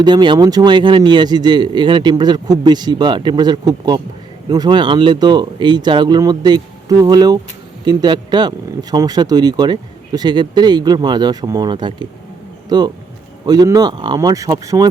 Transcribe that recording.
যদি আমি এমন সময় এখানে নিয়ে আসি যে এখানে টেম্পারেচার খুব বেশি বা টেম্পারেচার খুব কম, এরকম সময় আনলে তো এই চারাগুলোর মধ্যে একটু হলেও কিন্তু একটা সমস্যা তৈরি করে। তো সেক্ষেত্রে এইগুলোর মারা যাওয়ার সম্ভাবনা থাকে। তো ওই জন্য আমার সবসময়।